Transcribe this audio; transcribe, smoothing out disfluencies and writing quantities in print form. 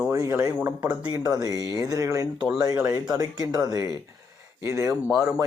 நோய்களை குணப்படுத்துகின்றது. எதிரிகளின் தொல்லைகளை தடுக்கின்றது. இது மறுமை.